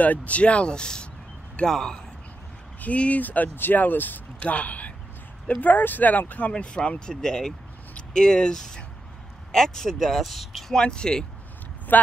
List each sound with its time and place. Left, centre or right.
0.0 s speech: left; by 2.0 s centre
2.8 s speech: left
6.5 s speech: centre
10.8 s speech: centre
11.9 s speech: left